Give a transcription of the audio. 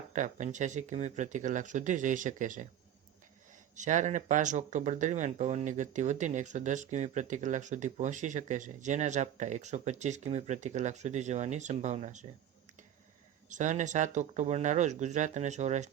ઝાપટા 85 કિમી પ્રતિ કલાક સુધી જઈ શકે છે. 4 અને 5 ઓક્ટોબર દરમિયાન પવનની ગતિ વધીને 110 કિમી પ્રતિ કલાક સુધી પહોંચી શકે છે, જેના ઝાપટા 125 કિમી પ્રતિ કલાક સુધી જવાની સંભાવના છે. 6 અને 7 ઓક્ટોબરના રોજ ગુજરાત અને સૌરાષ્ટ્રની.